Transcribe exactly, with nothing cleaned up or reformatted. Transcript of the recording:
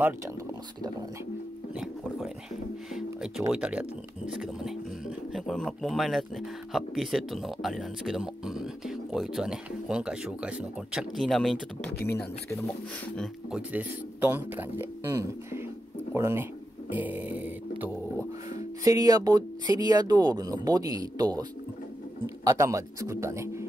まるちゃんとかも好きだからね。ね、これこれね。一応置いてあるやつなんですけどもね。うん。これ、まあ、この前のやつね、ハッピーセットのあれなんですけども、うん。こいつはね、今回紹介するのは、このチャッキー並みにちょっと不気味なんですけども、うん、こいつです。ドンって感じで。うん。これね、えー、っと、セリアボ、セリアドールのボディと頭で作ったね、